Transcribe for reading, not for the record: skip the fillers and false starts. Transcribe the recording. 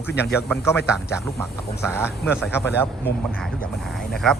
ขึ้นอย่างเดียวมันก็ไม่ต่างจากลูกหมากปรับองศา เมื่อใส่เข้าไปแล้วมุมมันหายทุกอย่างมันหายนะครับ